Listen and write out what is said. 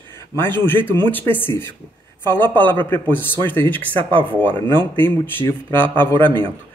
mas de um jeito muito específico. Falou a palavra preposições, tem gente que se apavora, não tem motivo para apavoramento.